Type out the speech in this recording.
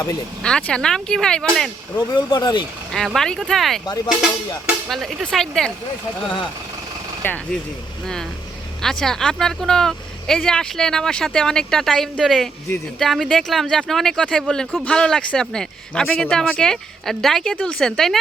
আচ্ছা, নাম কি ভাই বলেন? রবিউল পাটারি। হ্যাঁ, বাড়ি কোথায়? বাড়ি বাল্লাহুরিয়া। ভালো, একটু সাইড দেন। হ্যাঁ হ্যাঁ, জি জি। হ্যাঁ। আচ্ছা, আপনার কোনো এই যে আসলেন আমার সাথে অনেকটা টাইম ধরে, জি জি। তা আমি দেখলাম যে আপনি অনেক কথাই বললেন, খুব ভালো লাগছে। আপনি কিন্তু আমাকে ডাইকে তুলছেন, তাই না?